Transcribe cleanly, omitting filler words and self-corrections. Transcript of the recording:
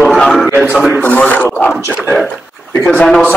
Township, we had somebody from Northfield Township there. Because I know